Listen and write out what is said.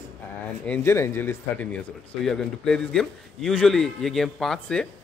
And Angel is 13 years old. So we are going to play this game. Usually ये game 5 से।